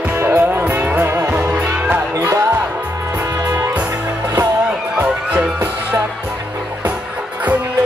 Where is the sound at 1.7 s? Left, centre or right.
Right.